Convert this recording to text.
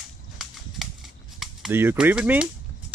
Do you agree with me?